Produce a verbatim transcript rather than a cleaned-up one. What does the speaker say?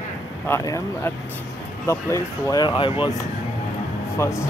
I am at the place where I was first.